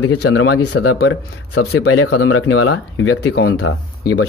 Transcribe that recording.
देखिए, चंद्रमा की सतह पर सबसे पहले कदम रखने वाला व्यक्ति कौन था? ये।